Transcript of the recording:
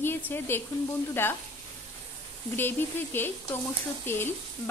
গিয়েছে। দেখুন বন্ধুরা, গ্রেভি থেকে ক্রমশ তেল।